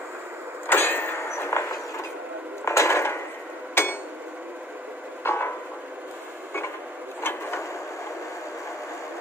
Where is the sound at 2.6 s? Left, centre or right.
Left.